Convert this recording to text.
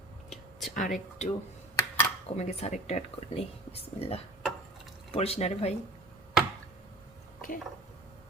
আর একটু কমে গেছে, আর একটু অ্যাড করে নিই। বিসমিল্লাহ, পড়িস না রে ভাই। ওকে।